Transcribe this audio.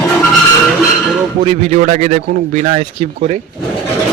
পুরোপুরি ভিডিওটাকে দেখুন বিনা স্কিপ করে।